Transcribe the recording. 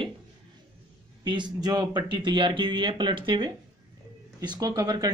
Piece जो पट्टी तैयार की हुई है पलटते हुए इसको कवर करने।